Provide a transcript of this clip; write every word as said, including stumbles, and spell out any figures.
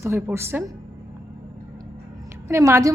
হয়ে পড়ছেন। মানে মাঝে।